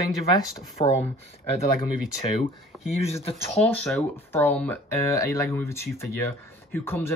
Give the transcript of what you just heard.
Danger vest from the Lego Movie 2. He uses the torso from a Lego Movie 2 figure who comes in.